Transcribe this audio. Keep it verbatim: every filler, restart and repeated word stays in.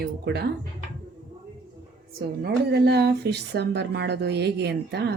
ನೀವು ಕೂಡ. ಸೊ ನೋಡಿದ್ರಲ್ಲ ಫಿಶ್ ಸಾಂಬಾರು ಮಾಡೋದು ಹೇಗೆ ಅಂತ.